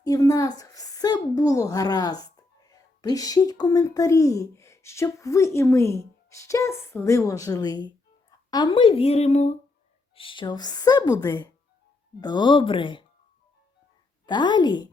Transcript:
І в нас все було гаразд. Пишіть коментарі, щоб ви і ми щасливо жили. А ми віримо, що все буде добре. Далі.